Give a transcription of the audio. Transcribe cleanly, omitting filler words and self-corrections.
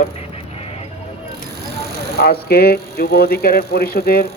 আজকে যুব অধিকারের পরিষদের।